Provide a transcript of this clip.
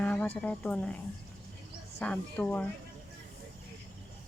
ว่าจะได้ตัวไหน สามตัว